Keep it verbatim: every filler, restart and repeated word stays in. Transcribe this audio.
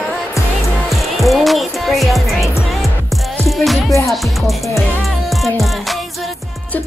Oh, super yum, right? Super duper happy ko pero try natin.